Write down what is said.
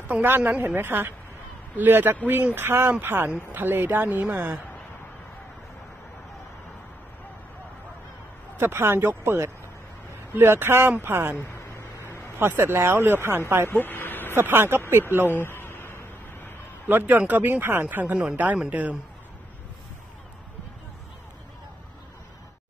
ตรงด้านนั้นเห็นไหมคะ เรือจะวิ่งข้ามผ่านทะเลด้านนี้มา สะพานยกเปิด เรือข้ามผ่าน พอเสร็จแล้วเรือผ่านไปปุ๊บสะพานก็ปิดลง รถยนต์ก็วิ่งผ่านทางถนนได้เหมือนเดิม